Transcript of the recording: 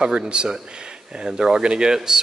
Covered in soot, and they're all going to get